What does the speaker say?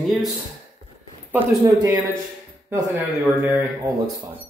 Use, but there's no damage, nothing out of the ordinary, all looks fine.